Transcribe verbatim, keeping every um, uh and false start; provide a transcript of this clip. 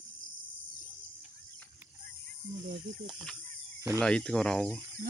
ಎಲ್ಲ ಐತ್ಗವ್ರ ಅವು.